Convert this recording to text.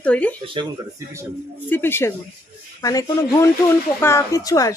তৈরি? সেগুন কাঠের, সিপি সেগুন। সিপি সেগুন, মানে কোনো ঘুন টুন পোকা কিছু আর।